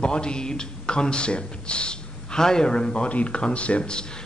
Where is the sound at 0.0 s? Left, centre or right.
Centre.